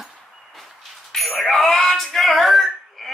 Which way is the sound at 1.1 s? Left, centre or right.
Centre.